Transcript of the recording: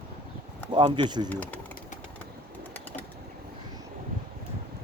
Bu amca çocuğu.